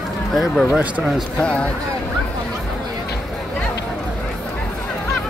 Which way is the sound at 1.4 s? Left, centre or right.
Centre.